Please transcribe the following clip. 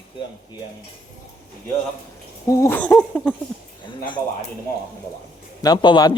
เครื่องเคียง อีกเยอะครับ โอ้โห อันนี้น้ำปลาหวานอยู่ในหม้อครับน้ำปลาหวาน น้ำประหวาน